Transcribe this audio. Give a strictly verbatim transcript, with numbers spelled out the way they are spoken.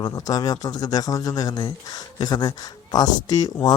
না। তো আমি আপনাদেরকে দেখানোর জন্য এখানে এখানে পাঁচটি ওয়ান।